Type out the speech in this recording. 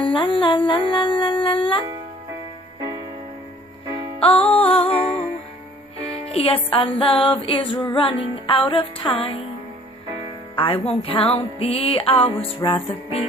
La la la la la la la. Oh, yes, our love is running out of time. I won't count the hours, rather be